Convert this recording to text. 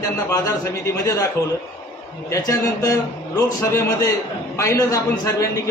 त्यांना बाजार समितीमध्ये दाखवलं. त्याच्यानंतर लोकसभेमध्ये पाहिलंच आपण सर्वांनी.